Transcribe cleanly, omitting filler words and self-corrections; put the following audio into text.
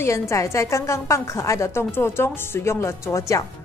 妍仔在刚刚扮可爱的动作中使用了左脚。